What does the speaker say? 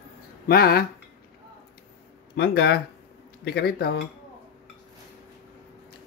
Ma! Mangga! Di ka rito.